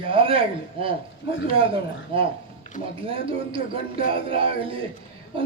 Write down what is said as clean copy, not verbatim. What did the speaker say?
ಯಾರೇ ಆಗಲಿ ಮದುವೆ ಆದವ ಮೊದಲನೇದು ಒಂದು ಗಂಡ ಆದ್ರೆ ಆಗಲಿ.